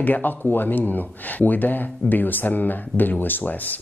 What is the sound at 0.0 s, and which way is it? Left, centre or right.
Speech, left.